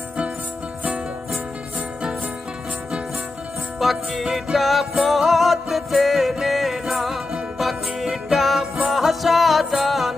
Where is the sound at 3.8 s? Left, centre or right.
Centre.